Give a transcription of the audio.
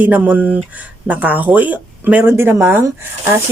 Cinnamon na kahoy. Meron din namang